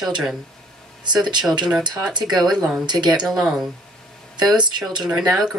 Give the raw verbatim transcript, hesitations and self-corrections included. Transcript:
Children. So the children are taught to go along to get along. Those children are now